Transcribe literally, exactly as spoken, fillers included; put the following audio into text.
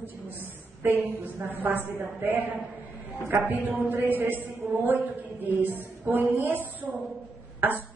Últimos tempos na face da terra, capítulo três, versículo oito, que diz: Conheço as